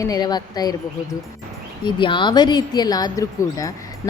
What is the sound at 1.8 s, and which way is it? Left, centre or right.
Speech, centre.